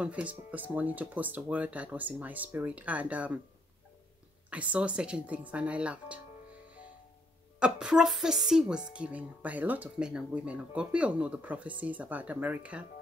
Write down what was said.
On Facebook this morning to post a word that was in my spirit, and I saw certain things and I laughed. A prophecy was given by a lot of men and women of God. We all know the prophecies about America.